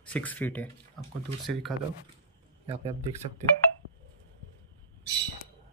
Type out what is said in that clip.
6 feet है। आपको दूर से दिखाता हूँ, यहाँ पे आप देख सकते हो।